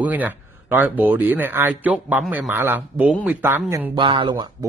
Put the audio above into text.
Cả nhà. Rồi bộ đĩa này ai chốt bấm em mã là 48 x 3 luôn ạ.